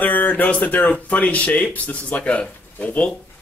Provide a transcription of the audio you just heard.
Notice that they're funny shapes. This is like a oval.